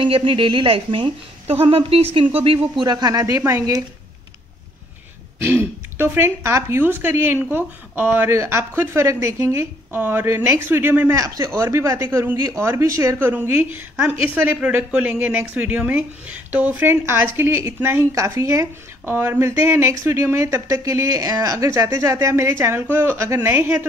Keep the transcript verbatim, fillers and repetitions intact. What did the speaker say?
अपनी daily life में, तो हम अपनी स्किन को भी वो पूरा खाना दे पाएंगे। तो फ्रेंड आप यूज़ करिए इनको और आप खुद फ़र्क देखेंगे। और नेक्स्ट वीडियो में मैं आपसे और भी बातें करूंगी और भी शेयर करूंगी। हम इस वाले प्रोडक्ट को लेंगे नेक्स्ट वीडियो में। तो फ्रेंड आज के लिए इतना ही काफ़ी है और मिलते हैं नेक्स्ट वीडियो में। तब तक के लिए अगर जाते जाते आप मेरे चैनल को अगर नए हैं तो।